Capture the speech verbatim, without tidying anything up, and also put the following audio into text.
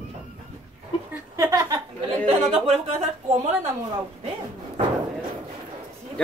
Entonces nosotros podemos saber cómo la enamoró a usted. Sí.